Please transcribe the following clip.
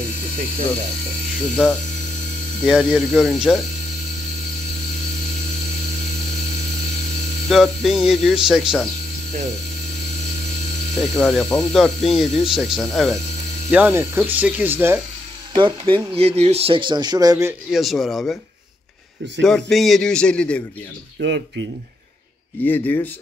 80 daha. Şurada diğer yeri görünce 4780. Evet. Tekrar yapalım. 4780. Evet. Yani 48'de 4780. Şuraya bir yazı var abi. 48, 4750 devir diyelim. 4000 700.